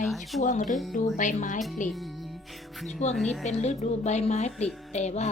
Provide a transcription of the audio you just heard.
ในช่วงฤดูใบไม้ผลิ ช่วงนี้เป็นฤดูใบไม้ผลิแต่ว่า